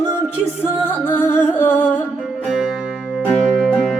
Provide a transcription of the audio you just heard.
Ki sana.